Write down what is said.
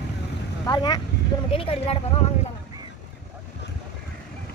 பாருங்க, இப்போ நம்ம டென்னிஸ் கார்டு விளையாட போகிறோம். வாங்க விளையாடலாம்.